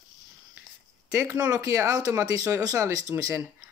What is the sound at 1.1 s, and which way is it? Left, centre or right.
Speech, right.